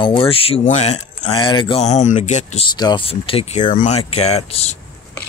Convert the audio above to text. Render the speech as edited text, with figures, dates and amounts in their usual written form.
Where she went. I had to go home to get the stuff and take care of my cats.